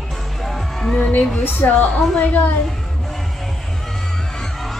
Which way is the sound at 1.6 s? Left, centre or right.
Left.